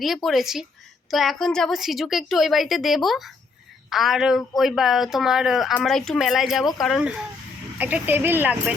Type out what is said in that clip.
বেরিয়ে পড়েছি। তো এখন যাব সিজুকে একটু ওই বাড়িতে দেবো, আর ওই তোমার আমরা একটু মেলায় যাব, কারণ একটা টেবিল লাগবে।